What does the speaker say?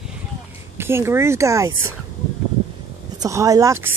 Kangaroos, guys. It's a Hilux.